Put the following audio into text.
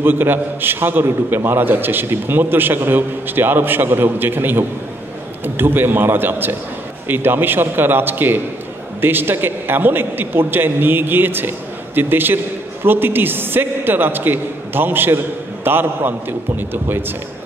যুবকেরা সাগরে ডুবে মারা যাচ্ছে, সেটি ভূমধ্য সাগরে হোক, সেটি আরব সাগরে হোক, যেখানেই হোক ডুবে মারা যাচ্ছে। এই ডামি সরকার আজকে দেশটাকে এমন একটি পর্যায়ে নিয়ে গিয়েছে যে দেশের প্রতিটি সেক্টর আজকে ধ্বংসের দ্বার প্রান্তে উপনীত হয়েছে।